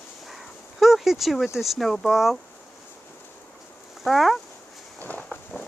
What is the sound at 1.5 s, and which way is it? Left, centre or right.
Speech, centre.